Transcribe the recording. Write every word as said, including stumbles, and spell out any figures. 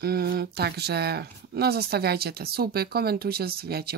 Także no zostawiajcie te suby, komentujcie, zostawiajcie.